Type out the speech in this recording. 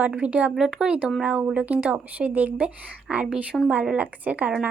Short video upload করি, তোমরা ওগুলো কিন্তু অবশ্যই দেখবে। আর ভীষণ ভালো লাগছে কারণ।